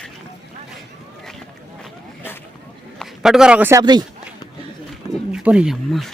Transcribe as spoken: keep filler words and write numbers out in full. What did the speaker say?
పట్టుకోరా ఒక సేప. అమ్మ.